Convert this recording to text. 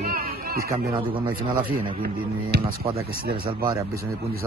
il campionato con noi fino alla fine, quindi una squadra che si deve salvare ha bisogno di punti.